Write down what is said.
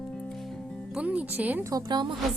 Bunun için toprağımı